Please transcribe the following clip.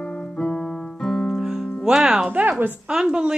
Wow, that was unbelievable.